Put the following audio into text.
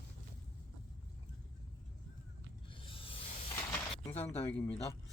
생산다육입니다.